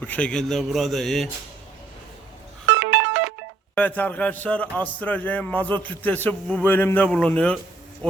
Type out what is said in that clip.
Bu şekilde burada iyi. Evet arkadaşlar, Astra J'nin mazot filtresi bu bölümde bulunuyor.